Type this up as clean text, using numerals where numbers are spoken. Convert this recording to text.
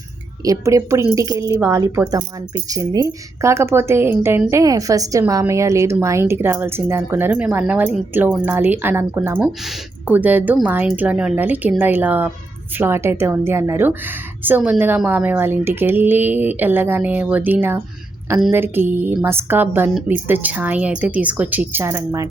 ఎప్పుడెప్పుడు ఇంటికి వెళ్ళి వాలిపోతామా అనిపించింది. కాకపోతే ఏంటంటే ఫస్ట్ మామయ్య లేదు మా ఇంటికి రావాల్సిందే అనుకున్నారు. మేము అన్న వాళ్ళ ఇంట్లో ఉండాలి అని అనుకున్నాము. కుదరదు, మా ఇంట్లోనే ఉండాలి, కింద ఇలా ఫ్లాట్ అయితే ఉంది అన్నారు. సో ముందుగా మామయ్య వాళ్ళ ఇంటికి వెళ్ళగానే వదిన అందరికీ మస్కా బన్ విత్ ఛాయ్ అయితే తీసుకొచ్చి ఇచ్చారనమాట.